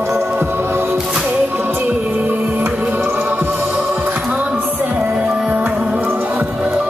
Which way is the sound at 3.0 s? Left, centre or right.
Right.